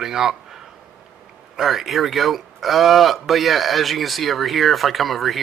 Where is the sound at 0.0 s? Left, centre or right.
Centre.